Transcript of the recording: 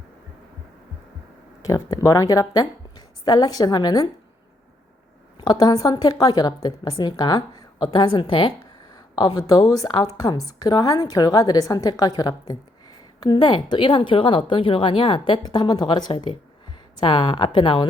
결합된. 뭐랑 결합된? selection 하면은 어떠한 선택과 결합된. 맞습니까? 어떠한 선택? Of those outcomes. 그러한 결과들의 선택과 결합된. 근데 또 이러한 결과는 어떤 결과냐? that부터 한 번 더 가르쳐야 돼요. 자, 앞에 나오는.